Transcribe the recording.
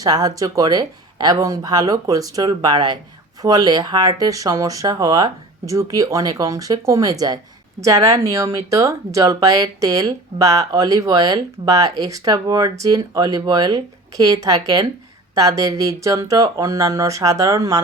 সাহায্য করে এবং ভালো কোলেস্টেরল বাড়ায়, ফলে হার্টের সমস্যা হওয়া ঝুঁকি অনেক অংশে কমে যায়। যারা নিয়মিত জলপাইয়ের তেল বা অলিভ অয়েল বা extra virgin olive oil খেয়ে থাকেন, তাদের হৃদযন্ত্র অন্যান্য সাধারণ।